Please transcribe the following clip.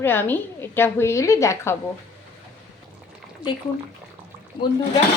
আমি এটা হয়ে গেলে দেখাবো। দেখুন বন্ধুরা।